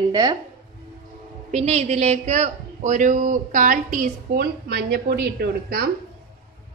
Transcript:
പിന്നെ ഇതിലേക്ക് ഒരു 1/4 ടീസ്പൂൺ മഞ്ഞൾപ്പൊടി ഇട്ട് കൊടുക്കാം.